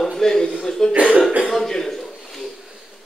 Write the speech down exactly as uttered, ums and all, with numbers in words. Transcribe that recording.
Problemi di questo genere non ce ne sono.